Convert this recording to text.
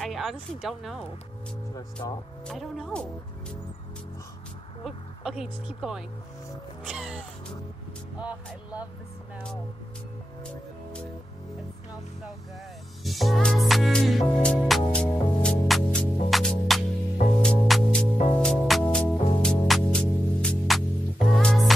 I honestly don't know. Should I stop? I don't know. Okay, just keep going. Oh, I love the smell. It smells so good.